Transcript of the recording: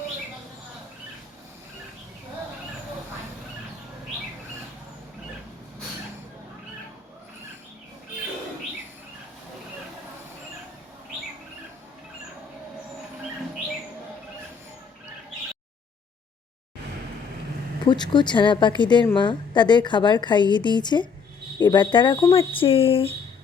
পুচকু ছানা পাখিদের মা তাদের খাবার খাইয়ে দিয়েছে, এবার তারা ঘুমাচ্ছে।